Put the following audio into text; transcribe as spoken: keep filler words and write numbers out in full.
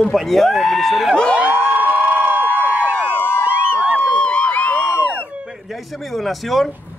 Compañía del Ministerio. Ya hice mi donación.